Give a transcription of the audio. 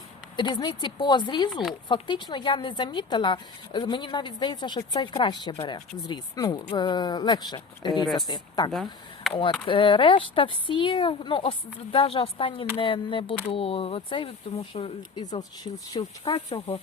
Різниці по зрізу фактично я не замітила. Мені навіть здається, що цей краще бере зріз. Ну, легше різати. Так. Да? От, решта всі, ну, навіть останні не буду оцей, тому що із щелчка цього.